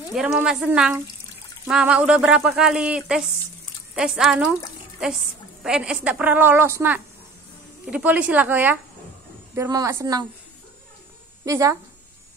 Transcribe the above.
Biar mama senang. Mama udah berapa kali tes PNS tidak pernah lolos, Mak. Jadi polisi lah kau ya. Biar mama senang. Bisa?